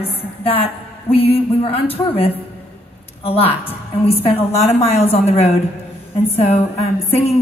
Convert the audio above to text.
That we were on tour with a lot, and we spent a lot of miles on the road. And so singing.